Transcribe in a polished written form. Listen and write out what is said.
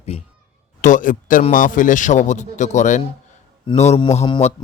তো ইফতার মাহফিলের সভাপতিত্ব করেন নূর মোহাম্মদ।